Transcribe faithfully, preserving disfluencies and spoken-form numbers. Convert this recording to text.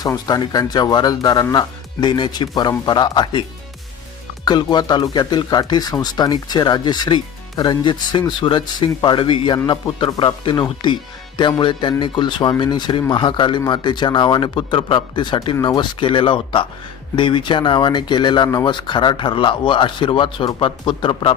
संस्थानिकांच्या वारसदारांना देण्याची परंपरा आहे. अक्कलकुवा तालुक्यातील काठी संस्थानिकचे राजश्री रणजितसिंग सूरजसिंग पाडवी यांना पुत्रप्राप्ती नव्हती. त्यामुळे त्यांनी कुलस्वामिनी श्री महाकाली मातेच्या नावाने पुत्रप्राप्तीसाठी नवस केलेला होता. देवीच्या नावाने केलेला नवस खरा ठरला व आशीर्वाद स्वरूपात पुत्रप्राप्त.